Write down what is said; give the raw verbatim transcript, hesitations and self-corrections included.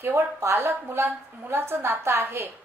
केवळ पालक मुलां मुलाचं नातं आहे.